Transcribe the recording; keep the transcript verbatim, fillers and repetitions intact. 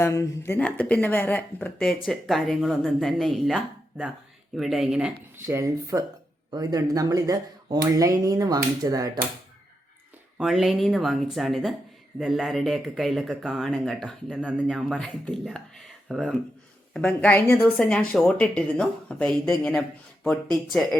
ഇതിനകത്ത് പിന്നെ വേറെ പ്രത്യേകിച്ച് കാര്യങ്ങളൊന്നും തന്നെ ഇല്ല. ഇതാ ഇവിടെ ഇങ്ങനെ ഷെൽഫ് ഇതുണ്ട്. നമ്മളിത് ഓൺലൈനിൽ നിന്ന് വാങ്ങിച്ചതാണ് കേട്ടോ. ഓൺലൈനിൽ നിന്ന് വാങ്ങിച്ചതാണിത്. ഇതെല്ലാവരുടെയൊക്കെ കയ്യിലൊക്കെ കാണും കേട്ടോ, ഇല്ലെന്നൊന്നും ഞാൻ പറയത്തില്ല. അപ്പം അപ്പം കഴിഞ്ഞ ദിവസം ഞാൻ ഷോർട്ട് ഇട്ടിരുന്നു. അപ്പം ഇതിങ്ങനെ പൊട്ടിച്ച്.